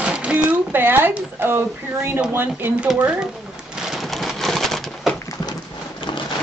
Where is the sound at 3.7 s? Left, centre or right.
Centre.